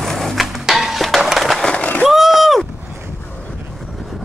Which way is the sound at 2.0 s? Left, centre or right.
Centre.